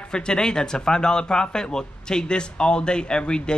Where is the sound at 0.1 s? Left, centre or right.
Left.